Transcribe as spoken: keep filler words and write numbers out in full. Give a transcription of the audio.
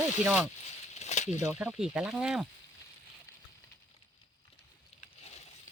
ยพี่น้อง สี่ดอกทั้งผีกำลังงาม